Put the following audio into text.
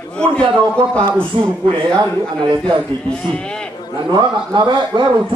Huyu ndiye anaokota ushuru kule, yani analetea KBC. Na naona na wewe.